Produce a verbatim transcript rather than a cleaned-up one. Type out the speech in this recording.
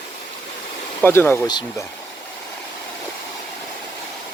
빠져나가고 있습니다.